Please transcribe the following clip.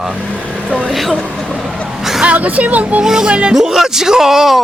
저요? 아, 아까 7번 뽑으려고 했는데. 너가 지금.